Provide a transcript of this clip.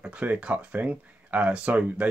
A clear-cut thing. So they